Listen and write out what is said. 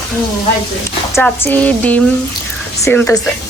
চাচি ডিম সিলতেছে।